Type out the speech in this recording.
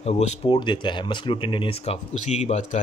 वो सपोर्ट देता है, मस्कुलोटेंडिनस कफ, उसी की बात कर।